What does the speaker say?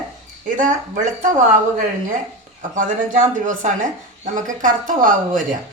ഇത് വെളുത്ത വാവ് കഴിഞ്ഞ് 15-ാം ദിവസമാണ് നമുക്ക് കറുത്ത വാവ് വരിക.